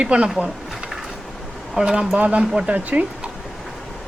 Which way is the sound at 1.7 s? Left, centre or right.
Centre.